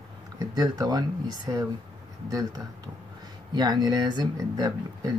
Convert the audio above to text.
الدلتا 1 يساوي الدلتا 2، يعني لازم ال W.